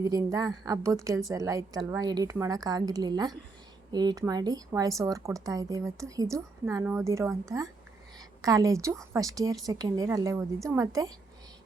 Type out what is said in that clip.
ಇದರಿಂದ ಹಬ್ಬದ ಕೆಲಸ ಎಲ್ಲ ಇತ್ತಲ್ವ, ಎಡಿಟ್ ಮಾಡೋಕ್ಕಾಗಿರಲಿಲ್ಲ. ಎಡಿಟ್ ಮಾಡಿ ವಾಯ್ಸ್ ಓವರ್ ಕೊಡ್ತಾಯಿದ್ದೆ ಇವತ್ತು. ಇದು ನಾನು ಓದಿರೋವಂಥ college, first year, second year ಅಲ್ಲೇ ಓದಿದ್ದು. ಮತ್ತು.